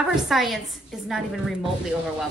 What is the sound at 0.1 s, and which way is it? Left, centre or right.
A woman's voice, centre.